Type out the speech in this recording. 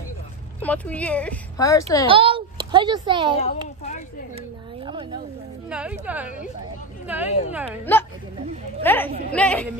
Come on, 2 years. Person. Oh, I just said. I want person. I don't know. No, no, no, no. No. No.